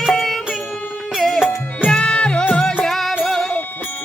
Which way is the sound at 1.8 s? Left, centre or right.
Left.